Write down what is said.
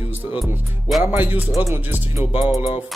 Use the other ones. Well, I might use the other one just to, you know, ball off.